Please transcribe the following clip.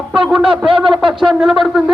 తప్పకుండా పేదల పక్షాన్ని నిలబడుతుంది.